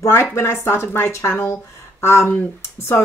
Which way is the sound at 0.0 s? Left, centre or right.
Left.